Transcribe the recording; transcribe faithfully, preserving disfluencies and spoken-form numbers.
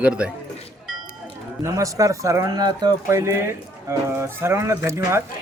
करताय. नमस्कार सर्वांना. तर पहिले अ, सर्वांना धन्यवाद.